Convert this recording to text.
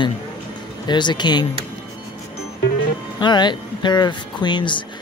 There's a king. All right, pair of queens.